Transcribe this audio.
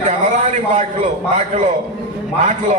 అనరాని భాషలో మాటలు.